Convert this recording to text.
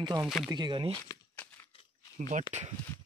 तो हमको दिखेगा नहीं, बट।